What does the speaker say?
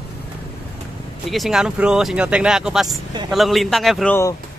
Iki sing anu, Bro, sing nyuting aku pas telung lintang ya, Bro.